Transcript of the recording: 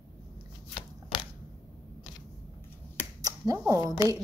No, they